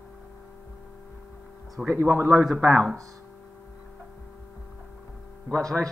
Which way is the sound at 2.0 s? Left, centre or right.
Right.